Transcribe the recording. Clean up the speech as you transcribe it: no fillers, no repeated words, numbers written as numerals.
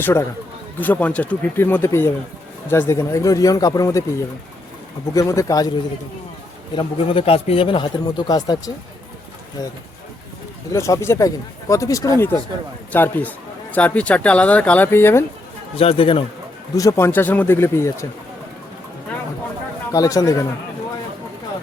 250 টাকা, 250, 250-র মধ্যে পেয়ে যাবেন। জাস্ট দেখে নাও, এগুলো রিয়ন কাপড়ের মধ্যে পেয়ে যাবেন। আর বুকের মধ্যে কাজ রয়েছে দেখুন, এরকম বুকের মধ্যে কাজ পেয়ে যাবেন, হাতের মধ্যেও কাজ থাকছে। এই দেখুন, এগুলো 6 পিসের প্যাকিং। কত পিস করে নিতে হবে? 4 পিস, 4 পিস, চারটে আলাদা আলাদা কালার পেয়ে যাবেন। জাস্ট দেখে নাও, 250-এর মধ্যে এগুলো পেয়ে যাচ্ছেন। কালেকশন দেখে নাও।